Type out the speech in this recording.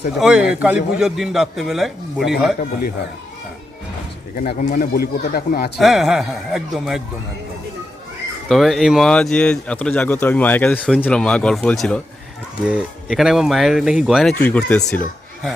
ওই কালী পুজোর দিন রাত্রেবেলায় বলি হয়। একটা বলি হয়। এখানে এখন মানে বলি প্রথাটা এখনো আছে। হ্যাঁ হ্যাঁ হ্যাঁ, একদম একদম একদম। তবে এই মা যে এতটা জাগ্রত, আমি মায়ের কাছে শুনছিলাম, মা গল্প বলছিল যে এখানে একবার মায়ের নাকি গয়না চুরি করতে এসেছিল।